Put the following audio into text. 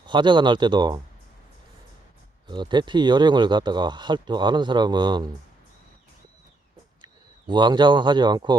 화재가 날 때도 대피 요령을 갖다가 할 줄 아는 사람은 우왕좌왕하지 않고.